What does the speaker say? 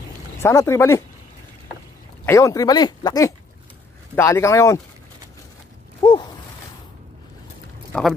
Sana tribali. Ayun, tribali. Laki. Dali ka ngayon. Whew.